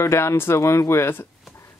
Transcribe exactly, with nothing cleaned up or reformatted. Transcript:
Go down into the wound with